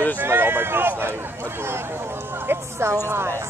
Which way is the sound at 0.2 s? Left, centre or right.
Right.